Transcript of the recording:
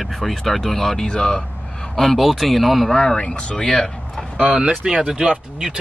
Before you start doing all these unbolting and unwiring. So yeah, next thing you have to do after you